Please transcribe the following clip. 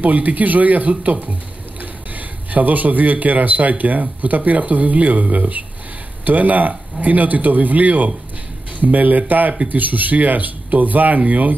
Πολιτική ζωή αυτού του τόπου. Θα δώσω δύο κερασάκια που τα πήρα από το βιβλίο βεβαίως. Το ένα είναι ότι το βιβλίο μελετά επί της ουσίας το δάνειο.